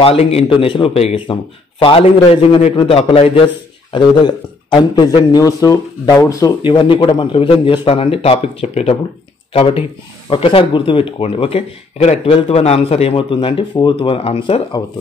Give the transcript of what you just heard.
Falling intonation ఉపయోగిస్తాము. Falling rising అనేటువంటి అపలైజర్స్, అదేవిధంగా unpleasant news, doubts, ఇవన్నీ కూడా మనం రివిజన్ చేస్తానండి టాపిక్ చెప్పేటప్పుడు, కాబట్టి ఒక్కసారి గుర్తుపెట్టుకోండి. ఓకే, ఇక్కడ 12th one answer ఏమవుతుందంటే fourth one answer అవుతుంది.